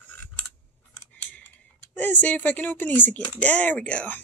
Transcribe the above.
Let's see if I can open these again. There we go.